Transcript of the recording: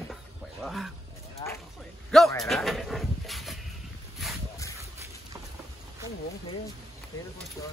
Khỏe quá. Go. Khỏe đấy. Không uống thế. Thế.